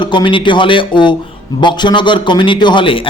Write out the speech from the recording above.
Community হলে ও Boxanagar community হলে।